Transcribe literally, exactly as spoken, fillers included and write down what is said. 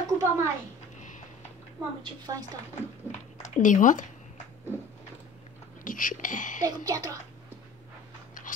Cupa mare. Mamă, ce fain stau. De what? Ce? Dai cu piatra.